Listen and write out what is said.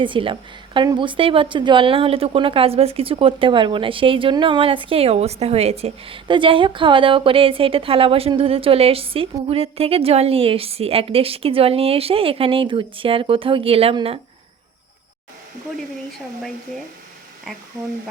এসেছিলাম, কারণ বুঝতেই পারছো জল না হলে তো কোনো কাজ বাজ কিছু করতে পারবো না, সেই জন্য আমার আজকে এই অবস্থা হয়েছে। তো যাই হোক, খাওয়া দাওয়া করে এসে এটা থালা বাসন ধুতে চলে এসেছি। পুকুরের থেকে জল নিয়ে এসেছি, এক ডেস্কি জল নিয়ে এসে এখানেই ধুচ্ছি, আর কোথাও গেলাম না। গুড ইভিনিং সবাইকে। এখন।